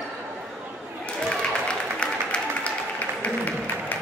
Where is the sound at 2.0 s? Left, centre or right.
Centre.